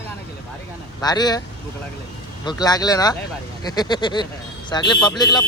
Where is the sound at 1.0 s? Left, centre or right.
Centre.